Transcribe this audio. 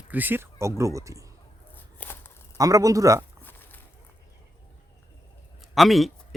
কৃষির অগ্রগতি। আমরা বন্ধুরা, আমি।